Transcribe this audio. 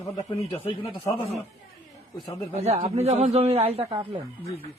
দেখবেন ইট আছে, এইখানে একটা ছাদ আছে না, ওই ছাদের। আচ্ছা, আপনি যখন জমির আইলটা কাটলেন, জি জি।